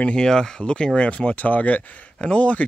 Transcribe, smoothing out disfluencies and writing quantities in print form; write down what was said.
In here, looking around for my target, and all I could